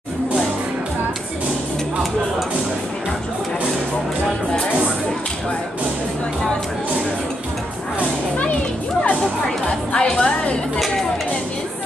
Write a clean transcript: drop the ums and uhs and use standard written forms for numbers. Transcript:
Hi, you were at the party last night. I was there.